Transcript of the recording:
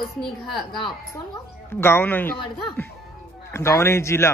रोशनी गाँव। कौन गाँव? गाँव नहीं। कवर्धा? गाँव नहीं, जिला।